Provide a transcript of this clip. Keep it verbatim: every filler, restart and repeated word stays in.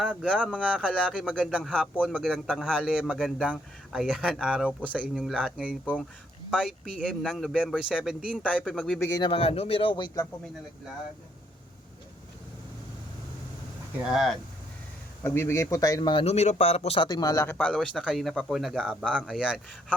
Umaga, mga kalaki, magandang hapon, magandang tanghali, magandang ayan, araw po sa inyong lahat. Ngayon pong five P M ng November seventeen, tayo po magbibigay ng mga numero. Wait lang po, may nalaglag. Ayan. Magbibigay po tayo ng mga numero para po sa ating mga lucky followers na kanina pa po nag-aabang. Ayan.